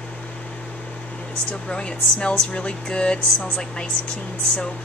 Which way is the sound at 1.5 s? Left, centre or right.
Centre.